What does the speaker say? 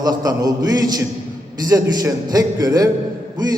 Allah'tan olduğu için bize düşen tek görev bu.